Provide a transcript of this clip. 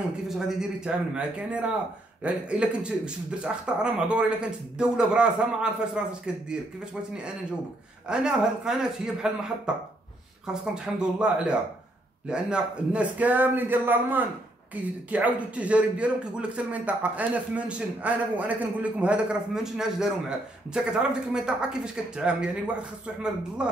كيفاش غادي يدير يتعامل معاك. يعني راه يعني الا كنت شفت درت أخطاء راه معذور، الا كانت الدولة براسها ما عارفاش راسها اش كدير، كيفاش بغيتيني أنا نجاوبك؟ أنا هاد القناة هي بحال محطة، خاصكم تحمدوا الله عليها، لأن الناس كاملين ديال الألمان كيعاودوا التجارب ديالهم، كيقول لك حتى المنطقة أنا في مونشن، وأنا كنقول لكم هذاك راه في مونشن اش داروا معاه، انت كتعرف ديك المنطقة كيفاش كتعامل. يعني الواحد خاصو يحمد الله.